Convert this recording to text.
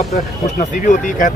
खुशनसीबी होती है। कहते।